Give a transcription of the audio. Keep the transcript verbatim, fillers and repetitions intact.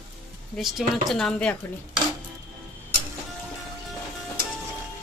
বৃষ্টি মনে হচ্ছে নামবে এখনই।